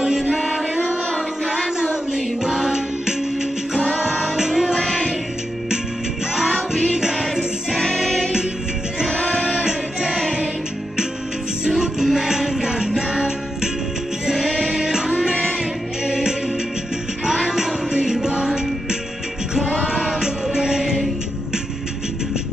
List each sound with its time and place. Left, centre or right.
0.0 s music: right
0.4 s music: centre
2.1 s music: centre
4.7 s music: centre
6.7 s music: centre
9.5 s music: centre
11.8 s music: centre
14.2 s music: centre
16.1 s music: right
17.9 s music: right